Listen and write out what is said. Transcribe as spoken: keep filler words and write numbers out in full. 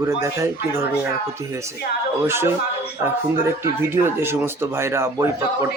ঘুরে দেখাই কী ধরনের ক্ষতি হয়েছে। অবশ্যই সুন্দর একটি ভিডিও, যে সমস্ত ভাইরা বই।